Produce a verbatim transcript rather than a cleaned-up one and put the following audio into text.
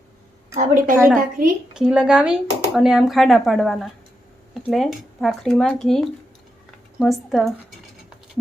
આપણી પહેલી ખાડા. ભાખરી. ઘી લગાવી અને આમ ખાડા પાડવાના, એટલે ભાખરીમાં ઘી મસ્ત.